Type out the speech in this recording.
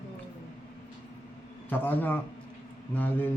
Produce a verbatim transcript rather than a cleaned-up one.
Tsaka na, nalil.